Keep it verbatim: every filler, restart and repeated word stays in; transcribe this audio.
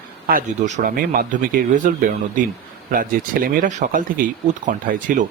আজ দোসরা মে মাধ্যমিকের রেজাল্ট বেরোনোর দিন। রাজ্যের ছেলেমেয়েরা সকাল থেকেই উৎকণ্ঠায় ছিল।